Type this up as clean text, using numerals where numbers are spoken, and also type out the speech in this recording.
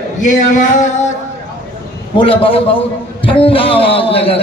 ये आवाज मोला बहुत बहुत ठंडा आवाज लगा।